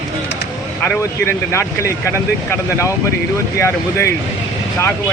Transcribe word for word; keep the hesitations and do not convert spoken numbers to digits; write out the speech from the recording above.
அறுபத்தி ரெண்டு நாட்களை கடந்து கடந்த நவம்பர் இருபத்தி ஆறு முதல் சாகும்.